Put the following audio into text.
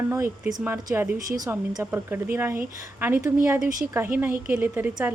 31 मार्च या दिवशी स्वामींचा प्रकट दिन आहे आणि तुम्ही या दिवशी काही नाही केले तरी चालेल.